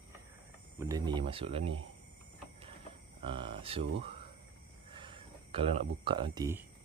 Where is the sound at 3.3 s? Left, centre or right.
Centre.